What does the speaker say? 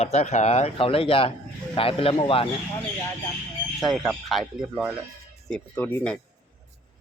สาขาเขาไร่ยาขายไปแล้วเมื่อวานเนี้ย ภรรยาดำเลย ใช่ครับ ขายไปเรียบร้อยแล้ว4 ประตูดีแม็ก